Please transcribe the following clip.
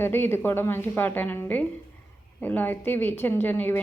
ఇది కూడా మంచి పాటేనండి. ఇలా అయితే ఇవి చిన్న చిన్న.